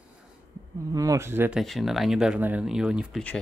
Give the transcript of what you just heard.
Может, из этой они даже, наверное, его не включают.